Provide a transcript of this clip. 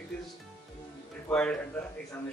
It is required at the examination.